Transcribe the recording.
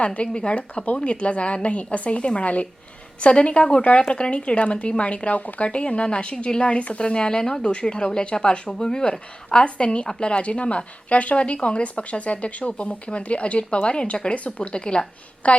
तांत्रिक बिघाड खपवून घेतला जाणार नाही, असंही ते म्हणाले. सदनिका घोटाळ्याप्रकरणी क्रीडामंत्री माणिकराव कोकाटे यांना नाशिक जिल्हा आणि सत्र न्यायालयानं दोषी ठरवल्याच्या पार्श्वभूमीवर आज त्यांनी आपला राजीनामा राष्ट्रवादी काँग्रेस पक्षाचे अध्यक्ष उपमुख्यमंत्री अजित पवार यांच्याकडे सुपूर्द केला.